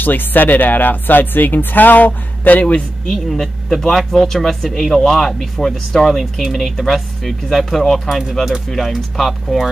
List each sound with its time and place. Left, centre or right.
0.0 s speech: left
3.1 s speech: centre
8.1 s speech: centre
8.6 s speech: centre